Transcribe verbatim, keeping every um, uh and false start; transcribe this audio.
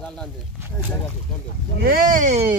এই।